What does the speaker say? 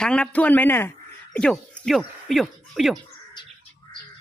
ครั้งนับถ้วนไหมน่ะโยโยโยโย